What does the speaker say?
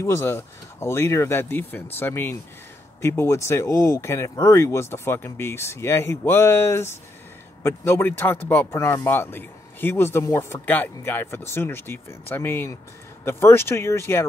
Was a leader of that defense. I mean, people would say, oh, Kenneth Murray was the fucking beast. Yeah, he was. But nobody talked about Pernard Motley. He was the more forgotten guy for the Sooners defense. I mean, the first 2 years he had a